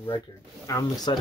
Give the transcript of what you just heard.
Record. I'm excited.